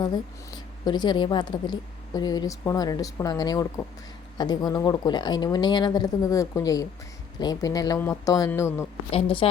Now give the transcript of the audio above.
ഒരു ചെറിയ പാത്രത്തിൽ ഒരു സ്പൂണോ 2 സ്പൂണോ അങ്ങനെ കൊടുക്കും. അധികമൊന്നും കൊടുക്കില്ല. അതിന് മുന്നേ ഞാൻ അതെല്ലാം തിന്ന് തീർക്കുകയും ചെയ്യും. അല്ലെങ്കിൽ പിന്നെ എല്ലാം മൊത്തം തന്നെ തിന്നും. എന്റെ.